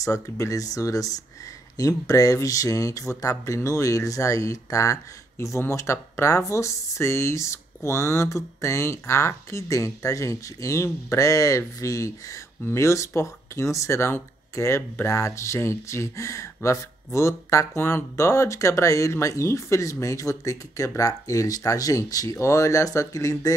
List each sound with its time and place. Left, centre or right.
0.0 s speech: left